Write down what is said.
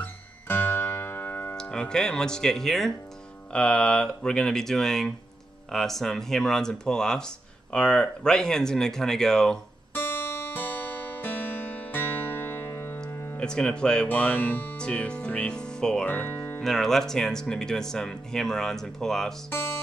Okay, and once you get here, we're going to be doing some hammer-ons and pull-offs. Our right hand's going to kind of go, it's going to play 1, 2, 3, 4. And then our left hand's going to be doing some hammer-ons and pull-offs.